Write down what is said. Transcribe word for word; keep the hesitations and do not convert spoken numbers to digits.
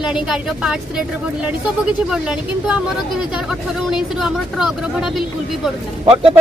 ଗାଡ଼ିର ପାର୍ଟସ ରେଟ୍ରେ ବଢ଼ିଲାଣି, ସବୁ କିଛି ବଢ଼ିଲାଣି, କିନ୍ତୁ ଆମର ଦୁଇ ହଜାର ଅଠର ଉଣେଇଶରୁ ଆମର ଟ୍ରକ୍ର ଭଡ଼ା ବିଲକୁଲ ବି ବଢ଼ୁନାହିଁ।